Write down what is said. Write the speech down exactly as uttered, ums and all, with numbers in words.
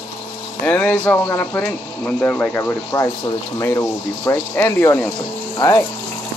And this is all I'm gonna put in when they're like already fried, so the tomato will be fresh and the onion fresh. Alright.